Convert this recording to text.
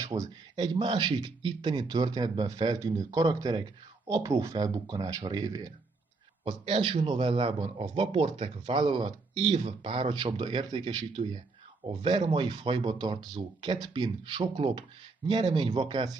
Egy másik itteni történetben feltűnő karakterek apró felbukkanása révén. Az első novellában a Vaportec vállalat év páracsapda értékesítője, a vermai fajba tartozó Ketpin Soklop nyeremény vakációt.